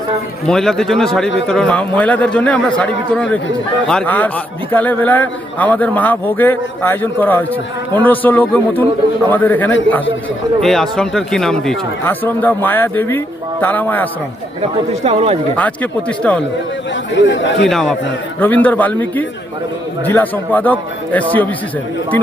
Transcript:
মহিলাদের জন্য শাড়ি বিতরণ। মহিলাদের জন্য আমরা শাড়ি বিতরণ রেখেছি। আর কি? আর বিকালে বেলায় আমাদের মহাভোগে আয়োজন করা হয়েছে। 1500 লোকের মতন আমাদের এখানে আসবে সব। এই আশ্রমটার কি নাম দিয়েছে? আশ্রম দা মায়া দেবী তারামায় আশ্রম। এটা প্রতিষ্ঠা হলো আজকে। আজকে প্রতিষ্ঠা হলো। কি নাম আপনার? রবীন্দ্র বাল্মীকি, জেলা সম্পাদক, SC OBC sell.